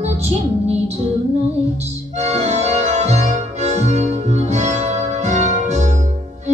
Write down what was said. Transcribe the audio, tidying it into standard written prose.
The chimney tonight.